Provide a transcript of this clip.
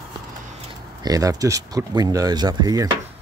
Yeah, they've just put windows up here.